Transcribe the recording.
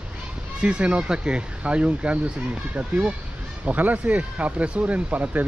Sí se nota que hay un cambio significativo. Ojalá se apresuren para terminar.